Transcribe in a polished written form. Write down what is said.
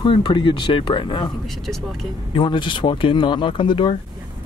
We're in pretty good shape right now. I think we should just walk in. You want to just walk in, not knock on the door? Yeah.